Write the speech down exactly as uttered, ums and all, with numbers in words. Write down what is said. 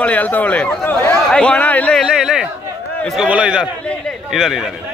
ತಗೊಳ್ಳಿ, ಅಲ್ಲಿ ತಗೊಳ್ಳಿ. ಓ ಅಣ್ಣ, ಇಲ್ಲೇ ಇಲ್ಲೇ ಇಲ್ಲೇ. इसको बोलो इधर इधर इधर।